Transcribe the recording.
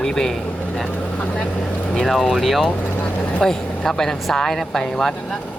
วีเบนะ นี่เราเลี้ยว เอ้ย ถ้าไปทางซ้ายนะไปวัด